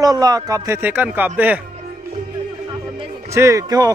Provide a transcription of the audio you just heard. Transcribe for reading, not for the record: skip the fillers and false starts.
La kap thei thei kan kap de. Che, keiho.